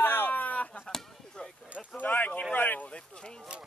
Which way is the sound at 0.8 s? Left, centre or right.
Centre.